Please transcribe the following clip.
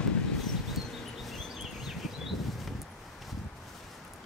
(no speech)